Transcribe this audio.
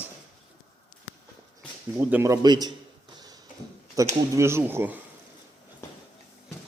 Будемо робити таку движуху.